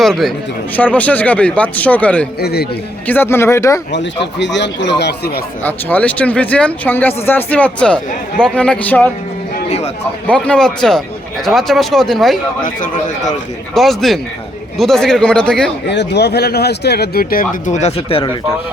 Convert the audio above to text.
পারবে। সর্বশেষ গাবি বাচ্চা সহকারে। এই যে এটি। কি জাত মানে ভাই এটা? হলস্টেইন ফ্রিজিয়ান করে জার্সি বাচ্চা। আচ্ছা, হলস্টেইন ফ্রিজিয়ান সঙ্গে আছে জার্সি বাচ্চা। বকনা নাকি ষাঁড়? বকনা বাচ্চা। আচ্ছা, বাচ্চা বয়স কতদিন ভাই? বাচ্চার বয়স 10 দিন। 10 দিন। দুধ আছে কিরকম এটা থেকে? এটা ধোয়া ফেলানো হয়েছে তো, এটা দুই টাইম দুধ আছে 13 লিটার।